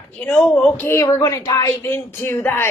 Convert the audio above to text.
You know, okay, we're going to dive into that.